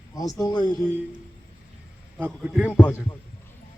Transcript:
వాస్తవంగా ఇది నాకు ఒక డ్రీమ్ ప్రాజెక్ట్.